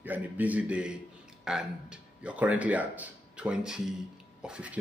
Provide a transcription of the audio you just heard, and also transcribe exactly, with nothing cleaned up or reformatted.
You're in a busy day and you're currently at twenty or fifteen.